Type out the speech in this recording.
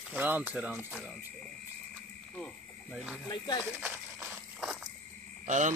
आराम से, आराम से, आराम से, आराम से। आराम।